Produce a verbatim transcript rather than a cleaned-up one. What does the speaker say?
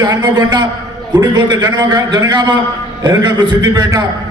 హన్మకొండ, కుడికోత జనమగ జనగామ, వెనకకు సిద్దిపేట.